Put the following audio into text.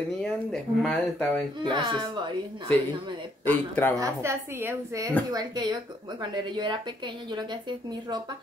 Tenían desmadre, estaba en clases. No, Boris, no, sí. No me dé Y trabajo. O sea, sí, es usted es igual que yo. Cuando yo era pequeña, yo lo que hacía es mi ropa.